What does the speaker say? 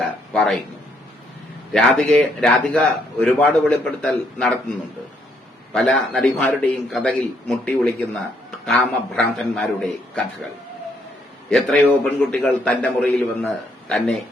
പറയുന്നു. രാധിക ഒരുപാട് വെളിപ്പെടുത്തൽ നടത്തുന്നുണ്ട്. പല നടിമാരുടെയും കഥകിൽ മുട്ടി വിളിക്കുന്ന കാമഭ്രാന്തന്മാരുടെ കഥകൾ. എത്രയോ പെൺകുട്ടികൾ തന്റെ മുറിയിൽ വന്ന് തന്നെ